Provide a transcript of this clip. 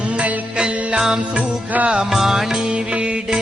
ഞങ്ങൾക്കെല്ലാം സുഖമാണിവിടെ.